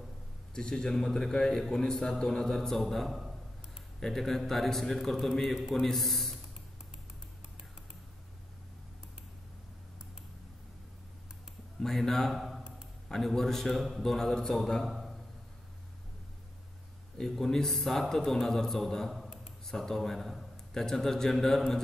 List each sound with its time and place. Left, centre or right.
0.6 s a man's voice: centre
11.8 s a man's voice: centre
14.9 s a sound: centre
17.2 s a man's voice: centre
19.2 s a sound: centre
19.6 s a man's voice: centre